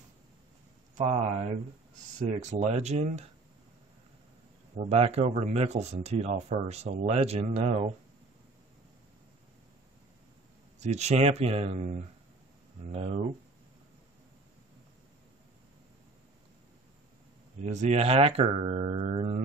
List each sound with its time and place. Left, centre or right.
2.1 s speech: right
4.7 s speech: right
10.8 s speech: right
17.6 s speech: right